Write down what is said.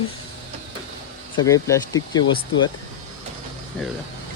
सगळे प्लॅस्टिकचे वस्तू आहेत. हे बघा.